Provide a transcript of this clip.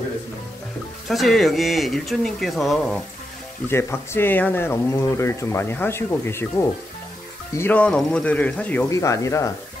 사실 여기 일주님께서 이제 박제하는 업무를 좀 많이 하시고 계시고, 이런 업무들을 사실 여기가 아니라